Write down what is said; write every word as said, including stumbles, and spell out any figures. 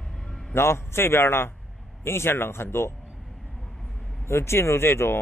然后这边呢，明显冷很多，就进入这种。